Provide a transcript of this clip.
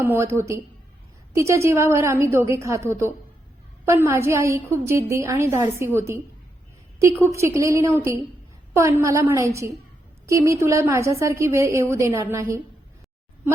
कमवत होती. तिच्या जीवावर आम्ही दोघे खात होतो. पण माझी आई खूप जिद्दी आणि धाडसी होती. ती खूप शिकलेली नव्हती, पण मला म्हणायची की मी तुला माझ्यासारखी वेळ येऊ देणार नाही.